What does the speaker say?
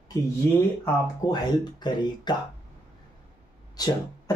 कि ये आपको हेल्प करेगा। चलो।